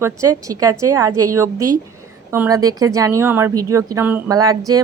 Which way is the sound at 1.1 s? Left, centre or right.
Right.